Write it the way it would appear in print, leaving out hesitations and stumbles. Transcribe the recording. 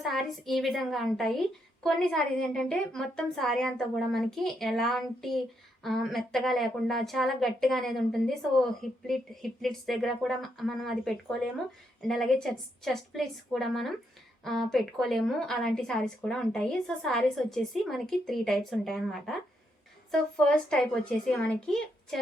శారీస్ ఈ విధంగా ఉంటాయి. కొన్ని శారీస్ ఏంటంటే మొత్తం శారీ అంతా కూడా మనకి ఎలాంటి మెత్తగా లేకుండా చాలా గట్టిగా అనేది ఉంటుంది. సో హిప్ ప్లీట్స్ దగ్గర కూడా మనం అది పెట్టుకోలేము. అండ్ అలాగే చెస్ట్ ప్లీట్స్ కూడా మనం పెట్టుకోలేము. అలాంటి శారీస్ కూడా ఉంటాయి. సో శారీస్ వచ్చేసి మనకి 3 టైప్స్ ఉంటాయి అన్నమాట. So first type వచ్చేసి మనకి